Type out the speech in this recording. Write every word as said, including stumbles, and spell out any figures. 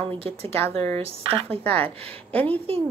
Get-togethers, stuff like that. Anything.